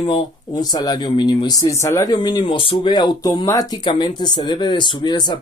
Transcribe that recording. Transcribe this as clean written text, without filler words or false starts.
Un salario mínimo. Y si el salario mínimo sube, automáticamente se debe de subir esa